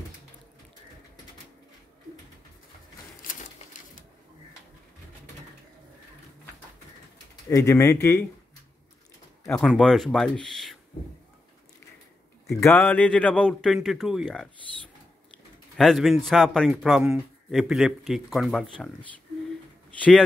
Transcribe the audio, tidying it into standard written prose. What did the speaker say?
এই যে মেয়েটি, এখন বয়স 22। The girl aged about 22 years has been suffering from epileptic convulsions. She has